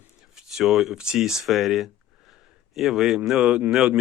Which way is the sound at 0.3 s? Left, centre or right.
Centre.